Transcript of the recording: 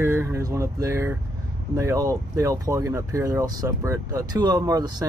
There's one up there, and they all plug in up here. They're all separate. Two of them are the same.